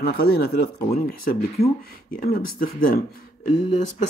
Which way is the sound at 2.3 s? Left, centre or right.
Left.